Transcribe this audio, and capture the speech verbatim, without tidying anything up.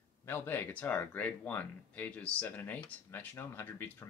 Mel Bay, guitar, grade one, pages seven and eight, metronome, one hundred beats per